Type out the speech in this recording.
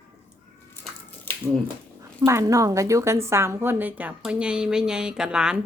บ้านน้องก็อยู่กันสามคนเลยจ้ะพ่อใหญ่แม่ใหญ่กับหลาน